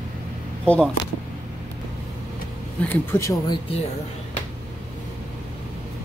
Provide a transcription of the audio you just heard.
Hold on. I can put y'all right there.